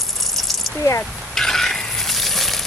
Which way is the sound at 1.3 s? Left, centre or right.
Centre.